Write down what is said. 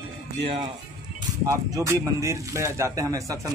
जी आप जो भी मंदिर में जाते हैं हमेशा अक्सर।